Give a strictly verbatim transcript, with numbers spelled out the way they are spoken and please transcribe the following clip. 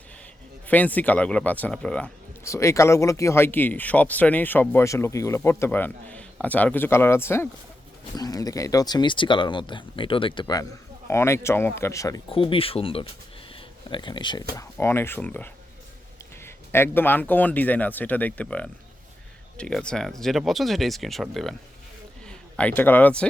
Fancy কালারগুলো পাচ্ছেন আপনারা। সো এই কালারগুলো কি হয় কি, সব শ্রেণী সব বয়সের লোক এগুলো পড়তে পারেন। আচ্ছা, আর কিছু কালার আছে দেখেন, এটা হচ্ছে মিষ্টি কালারের মধ্যে, এটাও দেখতে পারেন, অনেক চমৎকার শাড়ি, খুবই সুন্দর। এখানে এই শাড়িটা অনেক সুন্দর, একদম আনকমন ডিজাইন আছে, এটা দেখতে পারেন। ঠিক আছে, যেটা পছন্দ সেটা স্ক্রিনশট দেবেন। আরেকটা কালার আছে।